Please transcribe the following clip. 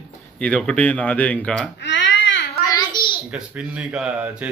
ఇది ఒకటి నాదే. ఇంకా స్పిన్ ఇంకా.